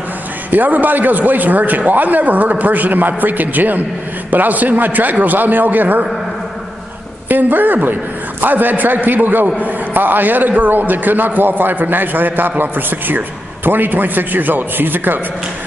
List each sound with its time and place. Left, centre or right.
0.5 s a man's voice: right
7.2 s a man's voice: right